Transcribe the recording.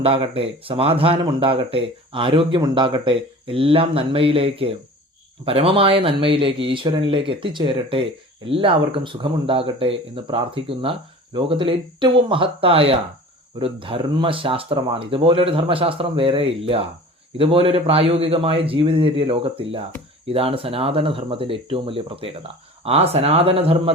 ഉണ്ടാകട്ടെ, സമാധാനമുണ്ടാകട്ടെ, ആരോഗ്യമുണ്ടാകട്ടെ, എല്ലാം നന്മയിലേക്ക്, പരമമായ നന്മയിലേക്ക്, ഈശ്വരനിലേക്ക് എത്തിച്ചേരട്ടെ, എല്ലാവർക്കും സുഖമുണ്ടാകട്ടെ എന്ന് പ്രാർത്ഥിക്കുന്ന ലോകത്തിലെ ഏറ്റവും മഹത്തായ ഒരു ധർമ്മശാസ്ത്രമാണ്. ഇതുപോലൊരു ധർമ്മശാസ്ത്രം വേറെ ഇല്ല. ഇതുപോലൊരു പ്രായോഗികമായ ജീവിതചര്യ ലോകത്തില്ല. ഇതാണ് സനാതനധർമ്മത്തിന്റെ ഏറ്റവും വലിയ പ്രത്യേകത. ആ സനാതനധർമ്മ.